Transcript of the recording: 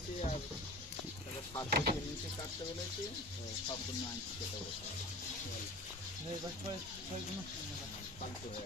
আর তারপর 7 ফুটের নিচে কাটতে বলেছি, সম্পূর্ণ ইঞ্চি কেটে বসে। ফালতু হয়ে।